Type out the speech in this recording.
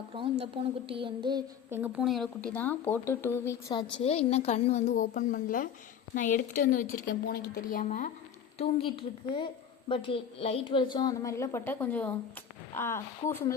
அப்புறம் இந்த பூனைக்குட்டி வந்து எங்கள் பூனையோட குட்டி தான். போட்டு 2 வீக்ஸ் ஆச்சு. இன்னும் கண் வந்து ஓப்பன் பண்ணல. நான் எடுத்துகிட்டு வந்து வச்சுருக்கேன் பூனைக்கு தெரியாமல். தூங்கிட்டுருக்கு. பட் லைட் வெளிச்சம் அந்த மாதிரிலாம் பட்டால் கொஞ்சம் கூசும்ல.